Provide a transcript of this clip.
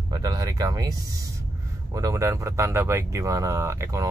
Padahal hari Kamis. Mudah-mudahan pertanda baik di mana ekonomi.